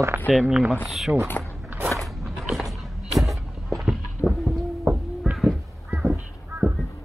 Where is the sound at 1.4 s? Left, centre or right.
Left.